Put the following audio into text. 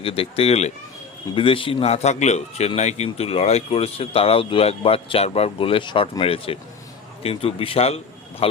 দেখতে গেলে বিদেশি না থাকলেও চেন্নাই কিন্তু লড়াই করেছে, তারাও দু একবার চারবার গোলের শট মেরেছে, কিন্তু বিশাল ভালো।